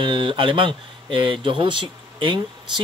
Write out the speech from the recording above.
El alemán Johushi en